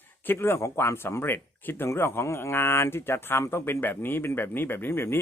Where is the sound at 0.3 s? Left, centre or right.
Left.